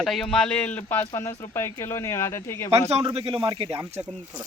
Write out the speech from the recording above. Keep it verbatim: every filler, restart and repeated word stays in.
आता हे माल येईल पाच पन्नास रुपये किलो नाही आता, ठीक आहे बुवा. पंचावन्न रुपये किलो मार्केट आहे आमच्याकडून थोडं.